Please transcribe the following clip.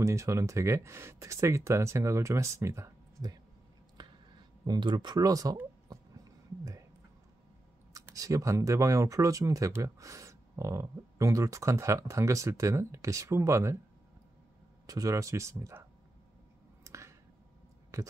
부분이 저는 되게 특색 있다는 생각을 좀 했습니다. 네. 용두를 풀러서 시계 반대 방향으로 풀어주면 되고요. 용두를 두 칸 당겼을 때는 이렇게 시분반을 조절할 수 있습니다. 이렇게.